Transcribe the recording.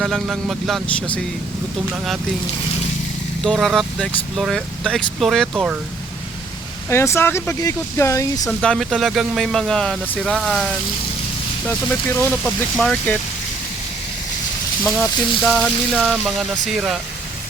Na lang ng mag-lunch kasi gutom na ang ating Dorarat the Explorator. Ayan, sa aking pag-iikot guys, ang dami talagang may mga nasiraan. Sa may Pirono Public Market, mga tindahan nila, mga nasira.